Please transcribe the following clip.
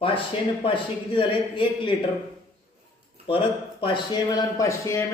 500 आणि 500 किती झाले? 1 लिटर. परत 500 ml आणि 500 ml.